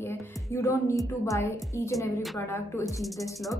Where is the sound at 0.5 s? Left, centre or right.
Left.